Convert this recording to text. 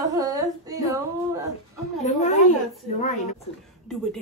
Still. I'm not Nariah, do it.